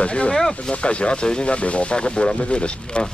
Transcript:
那介绍啊济，你若卖500，阁无人欲买就死啊。